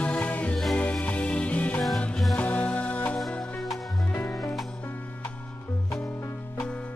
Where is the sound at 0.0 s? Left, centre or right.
Centre.